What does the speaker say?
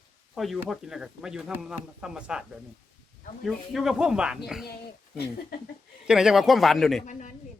พออยู่พอกินแล้วก็มาอยู่ธรรมชาติแบบนี้ อยู่กับพวกหวาน จังไหนจังว่าความหวานเดี๋ยวนี้ มานอนเล่น